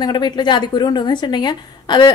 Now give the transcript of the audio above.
നിങ്ങളുടെ വീട്ടിൽ ജാതിക്കുരു ഉണ്ടെന്ന് വെച്ചിട്ടുണ്ടെങ്കിൽ അത്